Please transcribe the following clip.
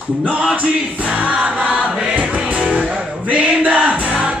U noći sama vem da.